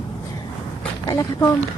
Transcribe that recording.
ไปแล้วค่ะผม